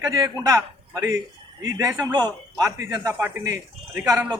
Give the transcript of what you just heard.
చేయకుండా మరి ఈ దేశంలో భారతీయ జనతా పార్టీని అధికారంలో.